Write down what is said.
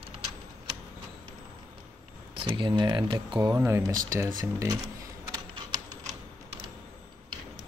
So you can at the corner you must simply.